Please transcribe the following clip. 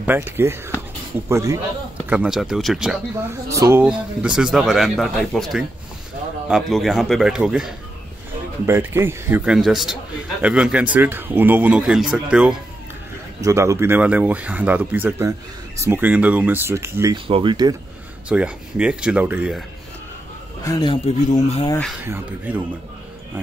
बैठ के ऊपर ही करना चाहते हो chit chat. So this is the veranda type of thing. आप लोग यहाँ पे बैठोगे, बैठ के you can just, everyone can sit, Uno वुनो खेल सकते हो। जो दारू पीने वाले हैं वो यहाँ दारू पी सकते हैं। Smoking in the room is strictly prohibited. So yeah, ये एक chill out area है। एंड यहाँ पे भी रूम है, यहाँ पे भी रूम है।